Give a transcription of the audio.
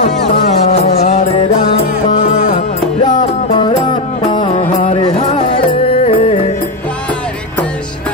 Hare Rama, Rama Rama, Hare Hare.